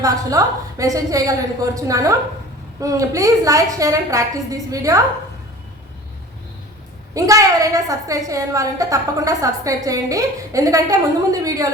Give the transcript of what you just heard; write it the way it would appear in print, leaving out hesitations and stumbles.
బాక్స్లో మెన్షన్ చేయగలరని కోరుచున్నాను. Please like, share and practice this video. ఇంకా ఎవరైనా సబ్స్క్రైబ్ చేయని వాళ్ళంటే తప్పకుండా సబ్స్క్రైబ్ చేయండి, ఎందుకంటే ముందు ముందు వీడియోలు.